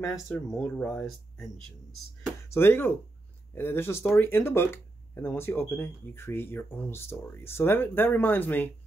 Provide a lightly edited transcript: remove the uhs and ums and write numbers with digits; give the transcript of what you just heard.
Master Motorized Engines. So there you go. There's a story in the book, and then once you open it, you create your own story. So that reminds me,